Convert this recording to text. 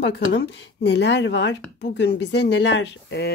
Bakalım neler var bugün, bize neler.